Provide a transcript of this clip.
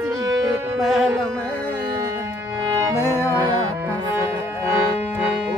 के महल में मैं आया था।